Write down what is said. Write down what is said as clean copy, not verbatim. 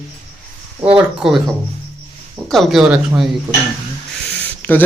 ও আবার কবে খাবো? ও কালকে আবার এক সময় ইয়ে করে। তো।